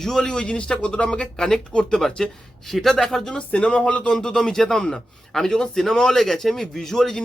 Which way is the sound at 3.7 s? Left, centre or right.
Left.